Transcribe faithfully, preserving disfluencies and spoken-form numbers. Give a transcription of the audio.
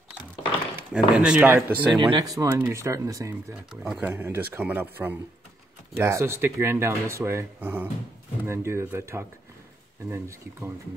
So. And then, and then next, start the same way? And then your next one, you're starting the same exact way. Okay, and just coming up from that. Yeah, so stick your end down this way, uh-huh. and then do the tuck, and then just keep going from there.